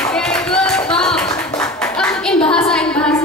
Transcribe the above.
Okay, good, Bob. In bahasa, in bahasa.